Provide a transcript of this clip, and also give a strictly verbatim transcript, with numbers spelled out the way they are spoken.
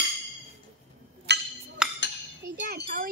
Hey Dad, how are